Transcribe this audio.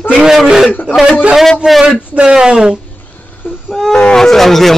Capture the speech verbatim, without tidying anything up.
Damn it! My teleports now! No. Okay,